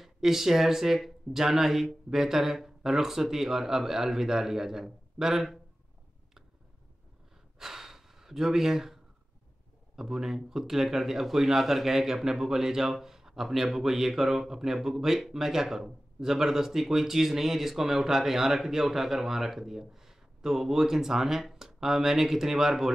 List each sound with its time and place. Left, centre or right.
0.0 s speech: centre
7.5 s gasp: centre
9.9 s speech: centre